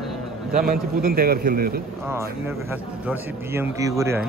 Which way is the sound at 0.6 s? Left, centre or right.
Right.